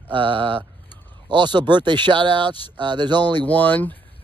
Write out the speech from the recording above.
Also, birthday shout outs. There's only one.